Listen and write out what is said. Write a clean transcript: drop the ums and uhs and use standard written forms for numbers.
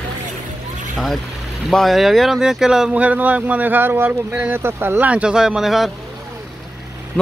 Ay, vaya, ya vieron, dicen que las mujeres no saben manejar o algo. Miren, esta hasta lancha sabe manejar.